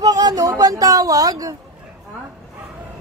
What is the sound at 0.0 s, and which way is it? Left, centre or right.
Speech, right.